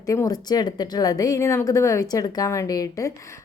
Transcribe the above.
മുറിച്ചെടുത്തിട്ടുള്ളത്. ഇനി നമുക്കിത് വേവിച്ചെടുക്കാൻ വേണ്ടിയിട്ട്.